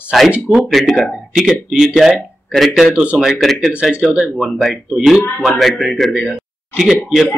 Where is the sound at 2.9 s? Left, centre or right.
Right.